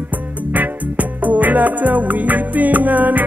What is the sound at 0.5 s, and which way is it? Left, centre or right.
Music, right.